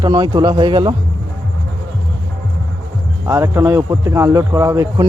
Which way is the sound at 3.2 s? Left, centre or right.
Centre.